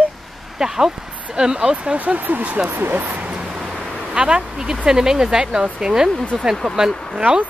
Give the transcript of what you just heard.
der Hauptausgang schon zugeschlossen ist. Aber hier gibt es ja eine Menge Seitenausgänge. Insofern kommt man raus.